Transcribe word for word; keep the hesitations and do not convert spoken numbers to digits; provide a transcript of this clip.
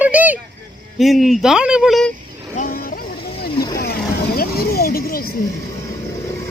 എന്താണ് ഇവള്? Road cross ചെയ്തു.